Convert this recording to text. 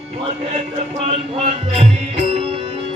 मध्येच फल फल.